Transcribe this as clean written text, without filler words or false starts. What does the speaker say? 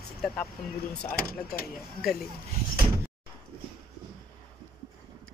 Itatapon mo dun sa ano, lagayan. Ang galing.